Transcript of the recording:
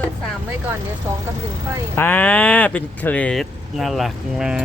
ปิด3ไว้ก่อนเดี๋ยว2กับ1ค่อย เป็นเคลสน่ารักมา